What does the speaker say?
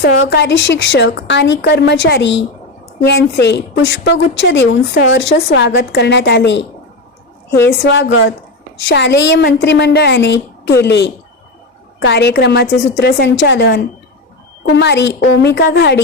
सहकारी शिक्षक आणि कर्मचारी यांचे पुष्पगुच्छ देऊन सहर्ष स्वागत करण्यात आले. हे स्वागत शालेय मंत्रिमंडळाने केले. कार्यक्रमाचे सूत्रसंचालन कुमारी ओमिका घाडी.